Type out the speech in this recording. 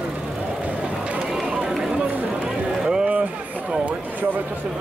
Attends, oui. Tu avais.